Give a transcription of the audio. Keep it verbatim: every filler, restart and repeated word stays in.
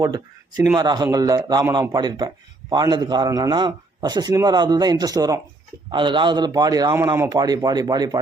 போட்டு சினிமா ராகங்களில் ராமநாமம் பாடியிருப்பேன். பாடினதுக்கு காரணம் என்னென்னா, ஃபஸ்ட்டு சினிமா ராகத்தில் தான் இன்ட்ரெஸ்ட் வரும். அந்த ராகத்தில் பாடி ராமநாமம் பாடி பாடி பாடி பாடி.